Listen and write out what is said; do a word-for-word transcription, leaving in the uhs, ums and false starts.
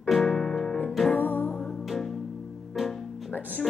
And more, much.